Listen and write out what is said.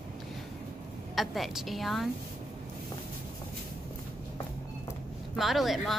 A bitch, Eon. Model it, Mom.